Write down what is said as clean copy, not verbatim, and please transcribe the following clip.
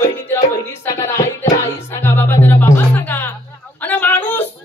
बहिणी त्याला बहिणी सांगा, आई त्याला आई सांगा, बाबा त्याला बाबा सांगा. आणि माणूस.